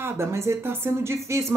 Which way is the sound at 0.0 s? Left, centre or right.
Right.